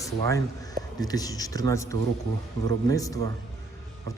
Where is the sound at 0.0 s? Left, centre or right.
Centre.